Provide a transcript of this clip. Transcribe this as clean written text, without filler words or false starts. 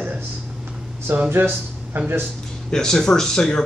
This. So I'm just Yeah, so first, so you're